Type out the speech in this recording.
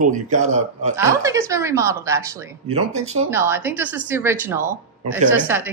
You've got a I don't think it's been remodeled, actually. You don't think so? No, I think this is the original. Okay. It's just that